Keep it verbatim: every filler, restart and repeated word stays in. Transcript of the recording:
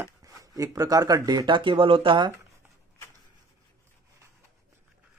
एक प्रकार का डेटा केबल होता है।